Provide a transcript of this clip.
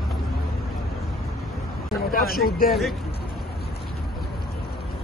ما تقفش قدامي.